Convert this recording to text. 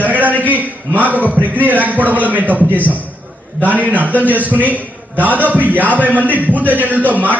జరగడానికి మాకు ఒక ప్రక్రియ లేకపోవడం వల్ల మేము తప్పు చేశాం. దానిని నేను అర్థం చేసుకుని దాదాపు 50 మంది బూత్ ఏజెంట్లతో.